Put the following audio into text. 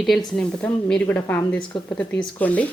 Details నింపుతాం. మీరు కూడా form తీసుకోకపోతే తీసుకోండి.